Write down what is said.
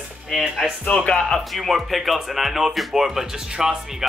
And I still got a few more pickups, and I know if you're bored, but just trust me, guys.